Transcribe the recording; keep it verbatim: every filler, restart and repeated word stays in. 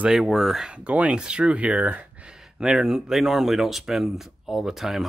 They were going through here, and they, they normally don't spend all the time.